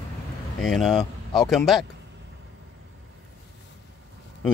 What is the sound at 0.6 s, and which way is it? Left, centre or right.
Speech, centre.